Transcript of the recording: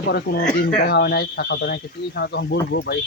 পরে কোনো দিন দেখা হয় নাই, সাক্ষাৎ হয় নাই, কিন্তু এখানে তখন বসবো ভাই।